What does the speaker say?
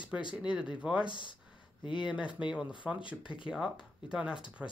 Spirits get near the device, the EMF meter on the front should pick it up. You don't have to press.